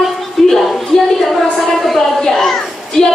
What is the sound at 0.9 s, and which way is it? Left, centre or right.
Speech, left.